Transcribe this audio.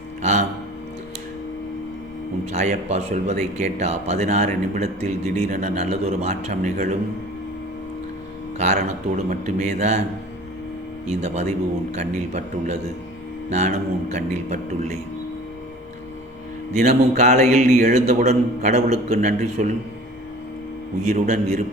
ஆம், உன் சாயப்பா சொல்வதை கேட்டா 16 நிமிடத்தில் திடீரென நல்லதொரு மாற்றம் நிகழும். காரணத்தோடு மட்டுமே தான் இந்த பதிவு உன் கண்ணில் பட்டுள்ளது. நானும் உன் கண்ணில் பட்டுள்ளேன். தினமும் காலையில் நீ எழுந்தவுடன் கடவுளுக்கு நன்றி சொல். உயிருடன்.